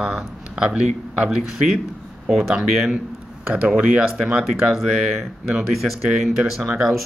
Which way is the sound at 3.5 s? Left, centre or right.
Centre.